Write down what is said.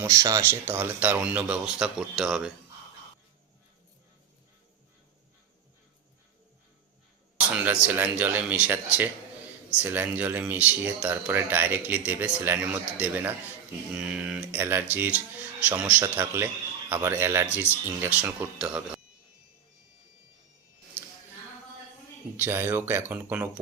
সমস্যা আসে তাহলে তার অন্য ব্যবস্থা করতে হবে। ইঞ্জেকশনটা স্যালাইন জলে মিশাচ্ছে, স্যালাইন জলে মিশিয়ে তারপরে ডাইরেক্টলি দেবে, স্যালাইনের মধ্যে দেবে না। অ্যালার্জির সমস্যা থাকলে আবার অ্যালার্জির ইঞ্জেকশন করতে হবে। যাই হোক, এখন কোনো।